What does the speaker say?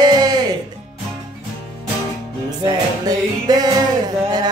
Who's that lady that